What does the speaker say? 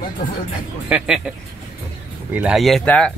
Pilas, ahí está.